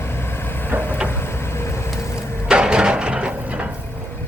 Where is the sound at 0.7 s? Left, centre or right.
Right.